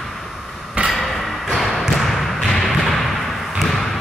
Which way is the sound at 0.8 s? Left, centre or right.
Right.